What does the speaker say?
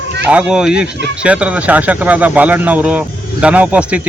ಹಾಗೂ ಈ ಕ್ಷೇತ್ರದ ಶಾಸಕರಾದ ಬಾಲಣ್ಣವರು ಘನ ಉಪಸ್ಥಿತಿ.